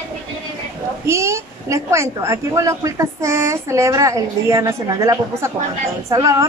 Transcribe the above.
Y les cuento, aquí en Olocuilta se celebra el Día Nacional de la Pupusa, como en todo El Salvador.